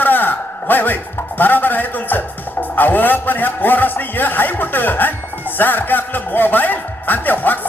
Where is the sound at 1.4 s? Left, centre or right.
Left.